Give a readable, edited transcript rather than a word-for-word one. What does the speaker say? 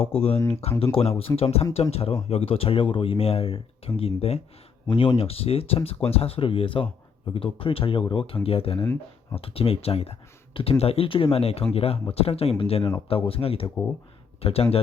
가옥국은 강등권하고 승점 3점 차로 여기도 전력으로 임해야 할 경기인데 우니온 역시 챔스권 사수를 위해서 여기도 풀 전력으로 경기해야 되는 두 팀의 입장이다. 두 팀 다 일주일 만에 경기라 뭐 체력적인 문제는 없다고 생각이 되고 결장자